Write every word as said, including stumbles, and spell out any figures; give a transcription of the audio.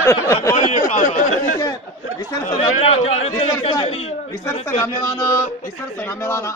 Vyser se na, vyser se, vyser se na Milana, vyser se na Milana.